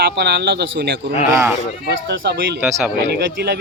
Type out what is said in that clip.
आपण आणला होता सोन्या करून. बस तसा बैल आहे. तसा बैल. आणि गतीला.